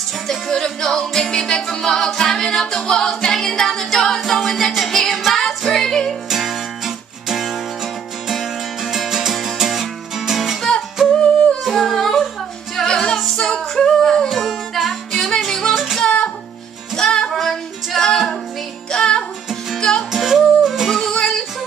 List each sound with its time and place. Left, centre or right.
0.3 s a capella: centre
4.2 s music: centre
6.2 s music: centre
11.6 s yodeling: centre
12.7 s music: centre
13.4 s singing: centre
14.3 s music: centre
15.7 s music: centre
16.0 s music: centre
20.2 s music: centre
21.1 s music: centre